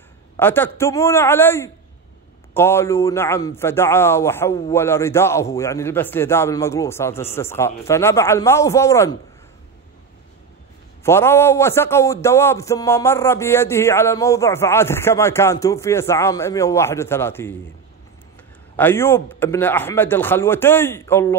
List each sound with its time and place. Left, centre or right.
0.4 s a man's voice: centre
11.1 s a man's voice: centre
18.8 s a man's voice: centre